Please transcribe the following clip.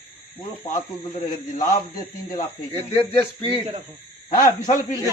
পুরো পা তুলতে তুলতে রেখে দিচ্ছি, লাভ দিয়ে তিনটে লাভ খেয়েছি। এদের যে স্পিড। হ্যাঁ, বিশাল স্পিড।